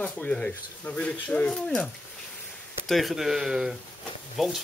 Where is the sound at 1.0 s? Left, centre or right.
Left.